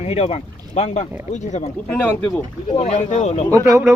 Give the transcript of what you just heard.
এইটাও বাং বাং বাং, ওই যেটা বাং। উপরে না ভাঙতে। উপরে উপরে।